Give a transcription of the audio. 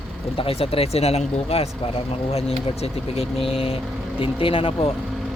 Punta kayo sa 13 na lang bukas para makuha niyo yung birth certificate ni Tintin, ano po.